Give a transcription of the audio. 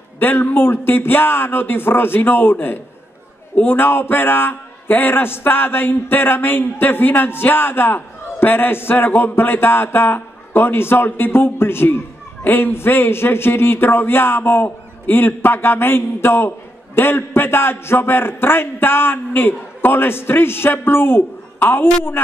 Del multipiano di Frosinone, un'opera che era stata interamente finanziata per essere completata con i soldi pubblici, e invece ci ritroviamo il pagamento del pedaggio per 30 anni con le strisce blu a una